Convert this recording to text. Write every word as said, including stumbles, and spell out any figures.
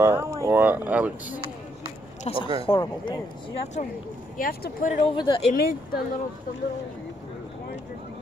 Or Alex. Okay. That's a horrible thing. You have to, you have to put it over the image, the little, the little.